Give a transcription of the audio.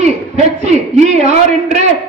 HER என்று.